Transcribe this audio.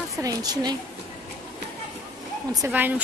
Na frente, né? Quando você vai no